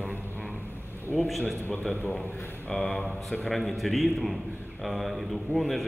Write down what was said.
Общность вот эту, сохранить ритм и духовной